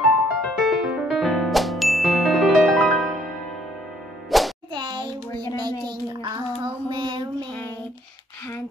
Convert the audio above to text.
Today we're making a homemade hand.